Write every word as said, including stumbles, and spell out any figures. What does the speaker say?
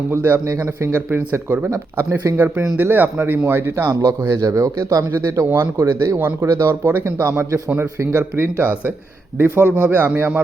আঙ্গুল দিয়ে আপনি এখানে ফিঙ্গারপ্রিন্ট সেট করবেন। আপনি ফিঙ্গারপ্রিন্ট দিলে আপনার ইমো আইডিটা আনলক হয়ে যাবে। ওকে, তো আমি যদি এটা ওয়ান করে দেই, ওয়ান করে দেওয়ার পরে কিন্তু আমার যে ফোনের ফিঙ্গারপ্রিন্টটা আছে, ডিফল্টভাবে আমি আমার।